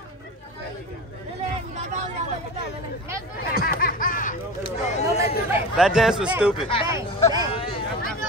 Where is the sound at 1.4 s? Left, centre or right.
Right.